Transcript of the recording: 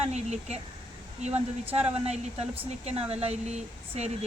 ನೀಡಲಿಕ್ಕೆ, ಈ ಒಂದು ವಿಚಾರವನ್ನು ಇಲ್ಲಿ ತಲುಪಿಸಲಿಕ್ಕೆ ನಾವೆಲ್ಲ ಇಲ್ಲಿ ಸೇರಿದ್ದೀವಿ.